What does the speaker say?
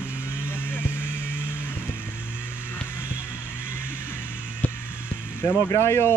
Siamo Graio!